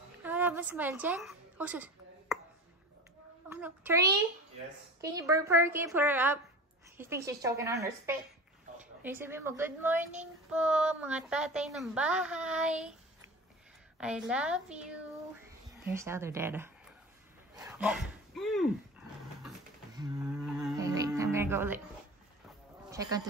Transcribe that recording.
Wala ba smile dyan? Oh, sus. Oh no. Turdy? Yes. Can you burp her? Can you put her up? You think she's choking on her spit? Okay, sabi mo, good morning po, mga tatay ng bahay. I love you. Here's the other dad. Oh. Okay, wait. I'm gonna go check onto